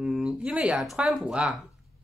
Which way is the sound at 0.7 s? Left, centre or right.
Centre.